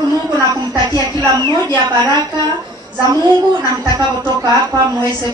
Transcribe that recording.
Mungu na kumtakia kila mmoja baraka za Mungu, na mtakapotoka hapa muweze.